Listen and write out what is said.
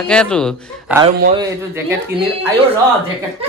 তাকেতো, আৰু মই এইটো জেকেট কিনি, আইঅ ৰ, জেকেট।